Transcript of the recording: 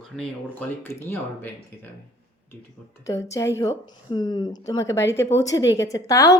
ওখানে ওর কলিগকে নিয়ে আবার ব্যাংকে যাবে ডিউটি করতে। তো যাই হোক, তোমাকে বাড়িতে পৌঁছে দিয়ে গেছে, তাও।